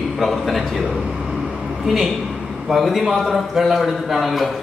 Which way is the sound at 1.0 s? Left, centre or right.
Centre.